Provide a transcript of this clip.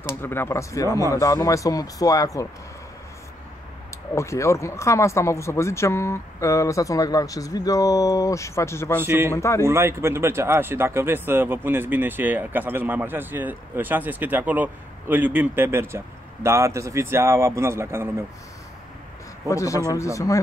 Nu trebuie neapărat să fie la mână, dar numai să o ai acolo. Ok, oricum, cam asta am avut să vă zicem. Lăsați un like la acest video și faceți ceva în comentarii. Un like pentru Bercea. A, și dacă vreți să vă puneți bine și ca să aveți mai mari șanse, scrieți acolo, îl iubim pe Bercea. Dar trebuie să fiți abonați la canalul meu. Faceți ce v-am zis eu mai.